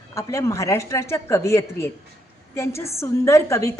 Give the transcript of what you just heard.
आपल्या महाराष्ट्राच्या कवयित्री आहेत. त्यांच्या सुंदर कविता.